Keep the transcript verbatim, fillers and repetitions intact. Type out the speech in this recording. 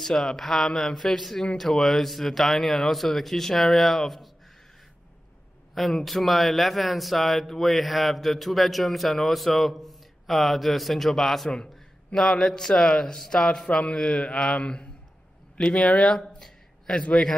Apartment and facing towards the dining and also the kitchen area of. And to my left hand side, we have the two bedrooms and also uh, the central bathroom. Now let's uh, start from the um, living area. As we can.